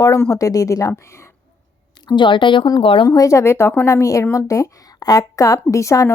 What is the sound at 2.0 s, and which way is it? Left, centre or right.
Speech, left.